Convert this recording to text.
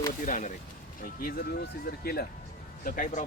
वरती राहणार आहे. हे जर व्यवस्थित जर केलं तर काही प्रॉब्लेम.